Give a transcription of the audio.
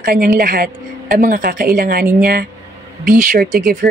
Kanyang lahat ang mga kakailanganin niya. Be sure to give her